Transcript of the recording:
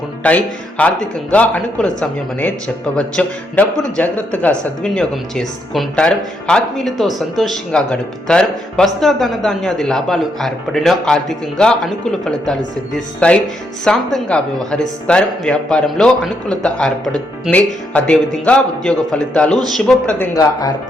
ఉంటాయి. ఆర్థికంగా అనుకూల సమయం అనే చెప్పవచ్చు. డబ్బును జాగ్రత్తగా సద్వినియోగం చేసుకుంటారు. ఆత్మీయులతో సంతోషంగా గడుపుతారు. వస్త్రధన ధాన్యాది లాభాలు ఏర్పడిన ఆర్థికంగా అనుకూల ఫలితాలు సిద్ధిస్తాయి. శాంతంగా వ్యవహరిస్తారు. వ్యాపారంలో అనుకూలత ఏర్పడుతుంది. అదేవిధంగా ఉద్యోగ ఫలితాలు శుభప్రదంగా ఏర్పడుతాయి.